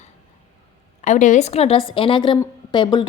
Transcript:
ఆవిడ వేసుకున్న dress anagram pebble.